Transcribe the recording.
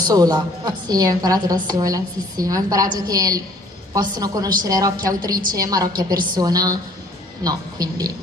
Sola. Sì, ho imparato da sola, sì, ho imparato che possono conoscere Rocchia autrice, ma Rocchia persona no, quindi.